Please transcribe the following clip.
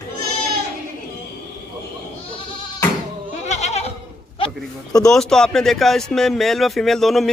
तो दोस्तों आपने देखा इसमें मेल व फीमेल दोनों।